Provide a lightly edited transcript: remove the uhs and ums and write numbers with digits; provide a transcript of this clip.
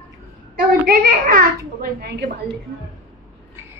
तो उधर। भाई के बाल देखना।